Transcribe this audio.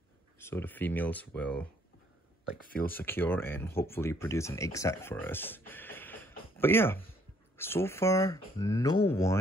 So the females will like feel secure and hopefully produce an egg sac for us. But yeah, so far no one.